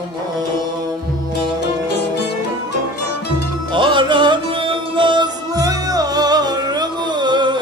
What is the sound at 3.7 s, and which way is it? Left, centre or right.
Music, centre.